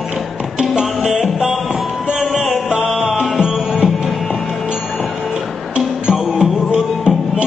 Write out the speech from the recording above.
තන තම් දන තානම් කවුරුත්.